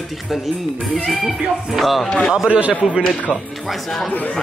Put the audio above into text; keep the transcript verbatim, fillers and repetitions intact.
Ich dann in, in seinen Fuffi ab. Ah, aber du hast den Fuffi nicht gehabt. Ich weiss, ich kann nicht.